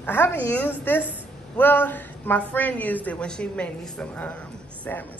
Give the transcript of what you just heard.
I haven't used this. Well, my friend used it when she made me some salmon.